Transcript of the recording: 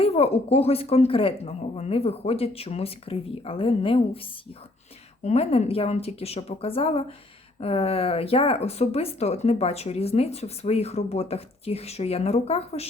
У когось конкретного вони виходять чомусь криві, але не у всіх. У мене, я вам тільки що показала, я особисто от не бачу різницю в своїх роботах, тих, що я на руках вишиваю.